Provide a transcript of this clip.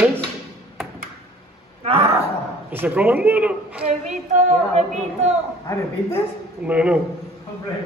¿Que se coman bueno? Repito, repito. ¿Ah, repites? Hombre, no. Hombre.